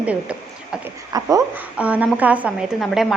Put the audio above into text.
കിട്ടും. ഓക്കെ, അപ്പോൾ നമുക്ക് ആ സമയത്ത് നമ്മുടെ